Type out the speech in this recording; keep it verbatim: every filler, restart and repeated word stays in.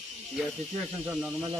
Yeah, situation normal.